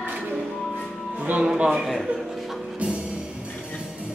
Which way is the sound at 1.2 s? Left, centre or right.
Right.